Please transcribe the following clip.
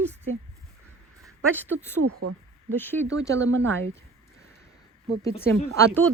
Місці. Бач, тут сухо. Дощі йдуть, але минають. Бо під цим. А тут.